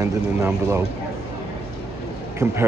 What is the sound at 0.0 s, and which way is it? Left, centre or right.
Speech, centre.